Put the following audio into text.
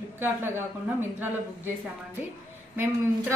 ఫ్లిప్కార్ట్లో కాకుండా మింత్రాలో బుక్ చేసామండి. మేము మింత్రా.